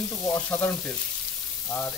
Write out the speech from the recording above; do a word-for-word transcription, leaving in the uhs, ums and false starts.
কিন্তু অসাধারণ টেস্ট। আর।